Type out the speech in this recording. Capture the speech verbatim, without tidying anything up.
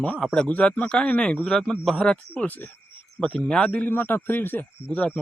આપણે ગુજરાતમાં કાંઈ નહીં, ગુજરાતમાં બહાર બોલશે, બાકી ન્યા દિલ્હીમાં તો ફ્રી છે ગુજરાતમાં.